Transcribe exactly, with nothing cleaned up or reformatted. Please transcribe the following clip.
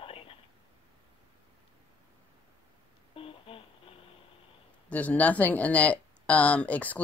There's nothing in that um, exclusive.